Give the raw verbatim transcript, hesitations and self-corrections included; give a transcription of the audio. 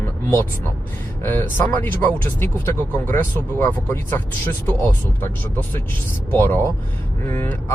mocno. Sama liczba uczestników tego kongresu była w okolicach trzystu osób, także dosyć sporo.